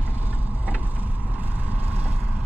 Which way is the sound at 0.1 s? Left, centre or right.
Right.